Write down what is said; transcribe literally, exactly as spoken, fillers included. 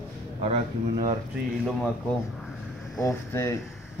ہرا کہ مینارٹی ایلم آکو اوفتے۔